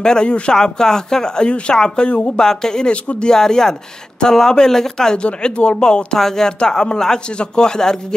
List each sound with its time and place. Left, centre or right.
0.0 s speech: centre
2.9 s speech: left
3.3 s speech: centre
5.2 s speech: left